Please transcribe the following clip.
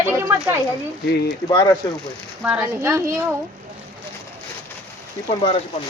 ह्याची किंमत काय ह्याची? ही 1200 रुपये. 1200 का? ही हो. ती पण 1250.